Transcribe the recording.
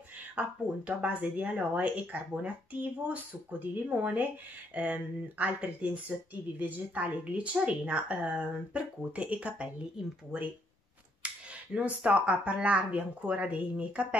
Appunto a base di aloe e carbone attivo, succo di limone, altri tensioattivi vegetali e glicerina, per cute e capelli impuri. Non sto a parlarvi ancora dei miei capelli.